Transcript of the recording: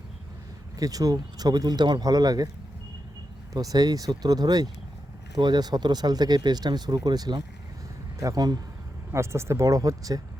কিছু ছবি তুলতে আমার ভালো লাগে। তো সেই সূত্র ধরেই 2017 সাল থেকে এই পেজটা আমি শুরু করেছিলাম। তো এখন আস্তে আস্তে বড় হচ্ছে।